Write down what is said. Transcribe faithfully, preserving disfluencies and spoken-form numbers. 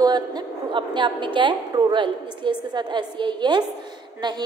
अपने अपने आप में क्या है? प्लूरल, इसलिए इसके साथ एस या ई एस नहीं।